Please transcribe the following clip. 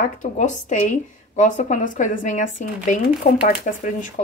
Gostei. Gosto quando as coisas vêm assim, bem compactas pra gente colocar.